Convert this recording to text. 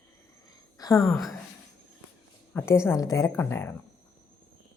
അത്യാവശ്യം നല്ല തിരക്കുണ്ടായിരുന്നു.